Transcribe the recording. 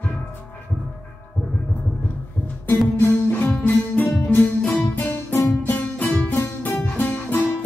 (no speech)